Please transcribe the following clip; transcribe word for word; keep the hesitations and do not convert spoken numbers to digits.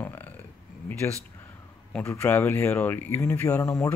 You just want to travel here, or even if you are on a motor.